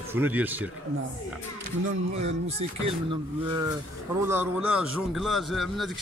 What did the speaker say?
الفنون ديال السيرك. نعم. منهم الموسيقي، منهم roula roula، jonglage، من هذيك.